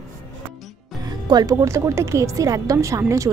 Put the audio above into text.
গল্প করতে করতে কেএফসির একদম সামনে চলে।